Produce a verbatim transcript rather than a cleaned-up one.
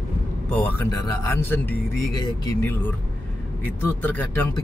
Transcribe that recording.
Bawa kendaraan sendiri kayak gini lur, itu terkadang.